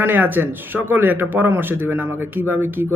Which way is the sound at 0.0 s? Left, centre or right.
Right.